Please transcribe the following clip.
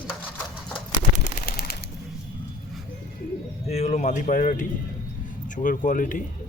এই হলো মাদি পায়রাটি, চোখের কোয়ালিটি।